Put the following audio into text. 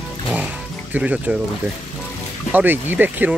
와, 들으셨죠 여러분들? 하루에 200km.